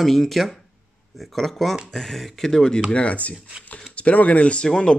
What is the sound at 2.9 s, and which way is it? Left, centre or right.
Speech, left.